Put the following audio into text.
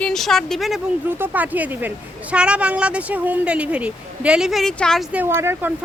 Screenshot দিবেন এবং দ্রুত পাঠিয়ে দিবেন। সারা বাংলাদেশে home delivery, delivery charge দিয়ে অর্ডার কনফার্ম।